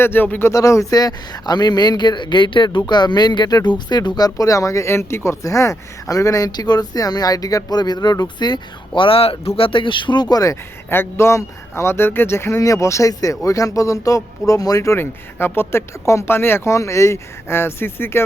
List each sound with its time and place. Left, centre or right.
0.0 s speech: left
0.5 s speech: left
2.7 s speech: left
8.9 s speech: left
10.8 s speech: left
14.9 s speech: left